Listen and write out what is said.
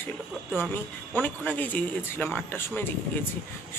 তো আমি অনেকক্ষণ আগেই জেগে গেছিলাম, 8টার সময় জেগে গেছি।